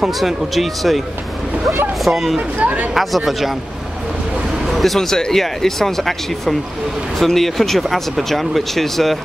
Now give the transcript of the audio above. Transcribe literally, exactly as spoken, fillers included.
Continental G T from Azerbaijan. This one's uh, yeah, this one's actually from from the country of Azerbaijan, which is uh,